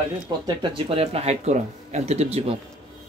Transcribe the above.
প্রত্যেকটা জিপারে আপনার হাইট করা, অ্যান্থেটিভ জিপার।